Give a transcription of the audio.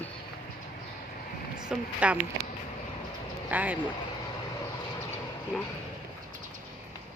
ส้มตำ ได้หมด เนาะ